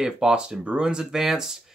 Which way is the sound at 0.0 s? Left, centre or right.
Centre.